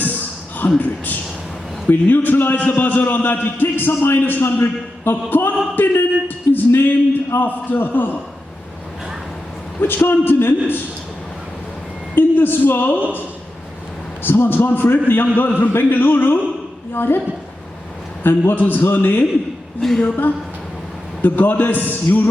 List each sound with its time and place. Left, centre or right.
0.0 s a sound: left
0.8 s a man's voice: left
5.7 s a sound: left
7.3 s a man's voice: left
9.8 s a man's voice: left
12.1 s a man's voice: left
14.2 s a man's voice: left
18.2 s a man's voice: left
19.8 s a woman's voice: centre
21.2 s a man's voice: left